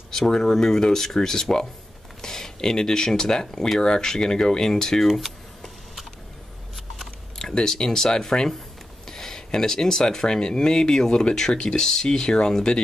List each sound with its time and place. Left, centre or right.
0.1 s speech: centre
5.0 s speech: centre
7.3 s speech: centre